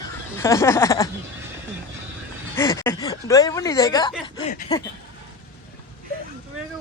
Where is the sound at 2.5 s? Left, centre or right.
Centre.